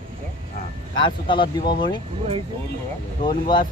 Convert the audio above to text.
কাৰ চোতালত দিব ভৰি? তৰুণ বৰা।